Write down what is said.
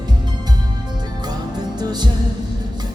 แต่ความเป็นตัวฉัน